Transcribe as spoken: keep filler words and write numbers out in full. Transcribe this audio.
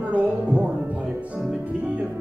Old hornpipes in the key of